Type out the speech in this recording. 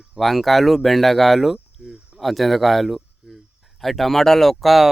వంకాయలు, బెండకాయలు, చింతకాయలు. అవి టమాటాలు ఒక్క.